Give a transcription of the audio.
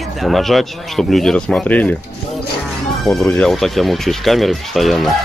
Нажать, чтобы люди рассмотрели. Вот, друзья, вот так я мучаюсь с камерой постоянно.